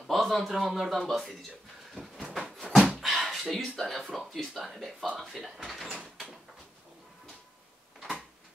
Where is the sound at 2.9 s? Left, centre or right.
Centre.